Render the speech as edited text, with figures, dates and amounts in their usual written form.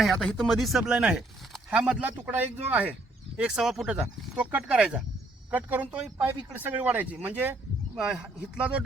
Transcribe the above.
आता इथं मध्ये सबलाईन आहे. हा मधला तुकडा एक जो आहे 1.25 फुटाचा, तो कट करायचा. कट करून तो पाईप इकडे सगळी वाढायची. म्हणजे इथला जो.